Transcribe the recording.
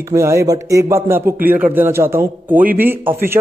में आए। बट एक बात मैं आपको क्लियर कर देना चाहता हूं, कोई भी ऑफिशियल